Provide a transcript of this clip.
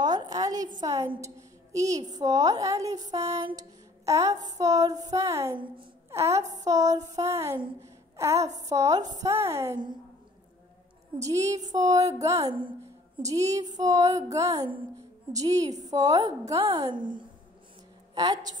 Elephant, E for elephant, F for fan, F for fan, F for fan. G for gun, G for gun, G for gun. H.